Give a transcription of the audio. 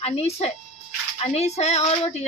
अनीस है और वो।